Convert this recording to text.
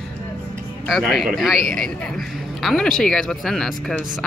Okay, I'm going to show you guys what's in this because